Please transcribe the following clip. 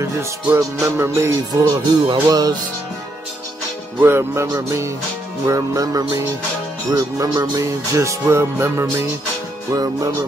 Just remember me for who I was. Remember me, remember me, remember me, just remember me, remember.